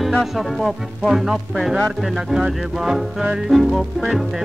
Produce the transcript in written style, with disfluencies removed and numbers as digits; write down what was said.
Por no pegarte en la calle baja el copete.